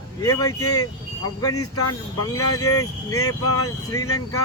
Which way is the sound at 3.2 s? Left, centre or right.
Left.